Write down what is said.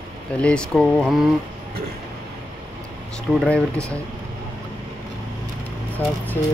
पहले इसको हम स्क्रू ड्राइवर के साथ से।